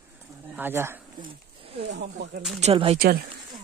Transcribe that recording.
आजा, चल भाई चल।